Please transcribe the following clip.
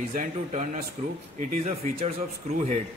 Designed to turn a screw. It is a features of screw head.